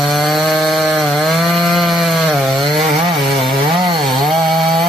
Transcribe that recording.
(no speech)